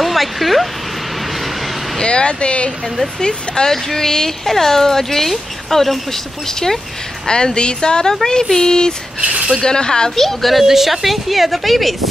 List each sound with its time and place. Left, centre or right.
0.0 s a sound: centre
2.0 s speech: left
3.2 s speech: left
7.2 s speech: left
9.2 s speech: right
9.6 s speech: left
10.1 s speech: centre
10.6 s speech: centre